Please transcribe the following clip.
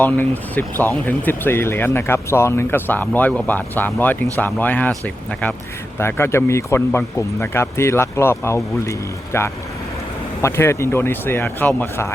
องหนึ่ง12 ถึง 14 เหรียญนะครับ ซองหนึ่งก็ 300 กว่าบาท 300 ถึง 350 นะครับ แต่ก็จะมีคนบางกลุ่มนะครับที่ลักลอบเอาบุหรี่จาก ประเทศอินโดนีเซียเข้ามาขาย